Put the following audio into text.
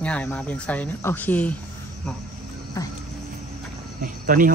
ຍ້າຍມາວຽງໄຊນີ້. ໂອເຄ ເນາະ. ໄປ ນີ້ ຕອນນີ້ເຮົ